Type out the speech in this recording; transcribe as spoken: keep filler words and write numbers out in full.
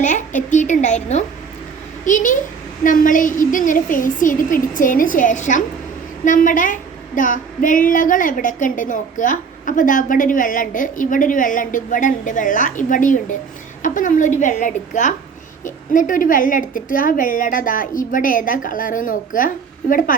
എത്തിയിട്ടുണ്ടായിരുന്നു. ഇനി നമ്മൾ ഇതിങ്ങനെ ഫേസ് ചെയ്ത് പിടിച്ചതിന് ശേഷം നമ്മുടെ ദാ വെള്ളകൾ എവിടെയൊക്കെ ഉണ്ട് നോക്കുക. അപ്പോൾ ദാ ഇവിടെ ഒരു വെള്ളമുണ്ട്, ഇവിടെ ഒരു വെള്ളമുണ്ട്, ഇവിടെ ഉണ്ട് വെള്ള, ഇവിടെയുണ്ട്. അപ്പോൾ നമ്മളൊരു വെള്ളം എടുക്കുക. എന്നിട്ടൊരു വെള്ളം എടുത്തിട്ട് ആ വെള്ളയുടെ ദാ ഇവിടെ ഏതാ കളറ് നോക്കുക. ഇവിടെ.